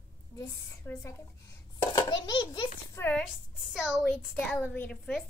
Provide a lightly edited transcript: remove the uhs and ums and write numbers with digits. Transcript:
This for a second. They made this first, so it's the elevator first.